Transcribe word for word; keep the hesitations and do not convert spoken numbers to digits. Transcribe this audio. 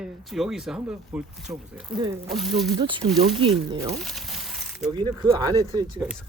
지금 여기 있어요. 한번 볼- 비춰보세요. 네. 아, 여기도 지금 여기에 있네요. 여기는 그 안에 trench가 있을.